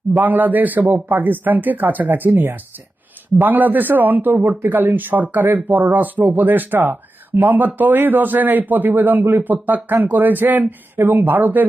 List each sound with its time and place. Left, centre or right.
0.1 s speech: right